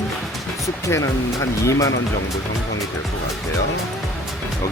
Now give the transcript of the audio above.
숙회는 한 2만원 정도 형성이 될 것 같아요.